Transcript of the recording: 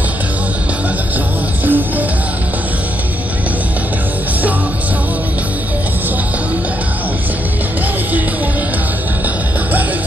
And the cards you wear. Sometimes it's allows everything.